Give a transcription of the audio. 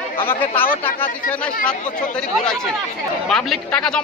আমাকে তাও টাকা দিচ্ছে না, 7 বছর ধরে ঘুরাচ্ছে। পাবলিক টাকা জমা।